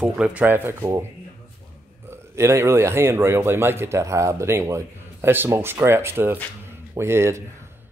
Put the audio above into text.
Forklift traffic, or it ain't really a handrail. They make it that high, but anyway, that's some old scrap stuff we had.